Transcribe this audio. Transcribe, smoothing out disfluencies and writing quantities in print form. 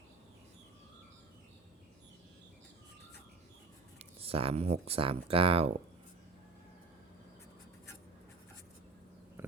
36 39